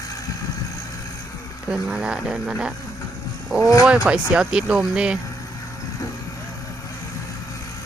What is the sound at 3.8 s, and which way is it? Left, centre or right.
Speech, centre.